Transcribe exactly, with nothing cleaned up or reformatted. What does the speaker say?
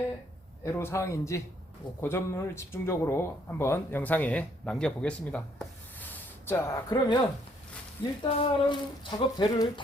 애로사항인지 뭐 그 점을 집중적으로 한번 영상에 남겨보겠습니다. 자, 그러면 일단은 작업대를